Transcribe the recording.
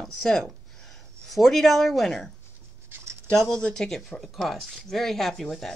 So, $40 winner. Double the ticket cost. Very happy with that.